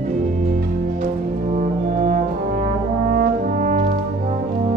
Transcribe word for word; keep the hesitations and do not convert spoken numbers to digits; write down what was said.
(no speech)